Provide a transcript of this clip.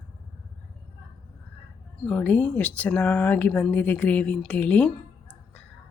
ನೋಡಿ, ಎಷ್ಟು ಚೆನ್ನಾಗಿ ಬಂದಿದೆ ಗ್ರೇವಿ ಅಂತೇಳಿ.